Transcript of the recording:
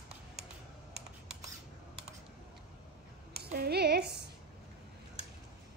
So this.